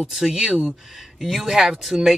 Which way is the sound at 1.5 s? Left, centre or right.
Centre.